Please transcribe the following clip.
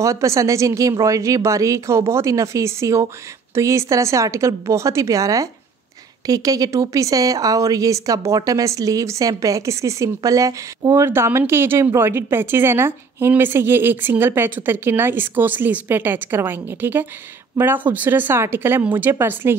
बहुत पसंद है जिनकी एम्ब्रॉयडरी बारीक हो, बहुत ही नफीस सी हो। तो ये इस तरह से आर्टिकल बहुत ही प्यारा है, ठीक है। ये 2 पीस है और ये इसका बॉटम है, स्लीव्स हैं, बैक इसकी सिंपल है। और दामन के ये जो एम्ब्रॉयडर्ड पैचेस है ना, इनमें से ये एक सिंगल पैच उतर के ना इसको स्लीव्स पे अटैच करवाएंगे, ठीक है। बड़ा खूबसूरत सा आर्टिकल है, मुझे पर्सनली।